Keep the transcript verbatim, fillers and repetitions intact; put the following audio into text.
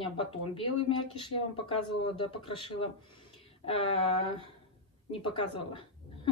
Батон белый мякиш я вам показывала, да, покрошила. А, не показывала.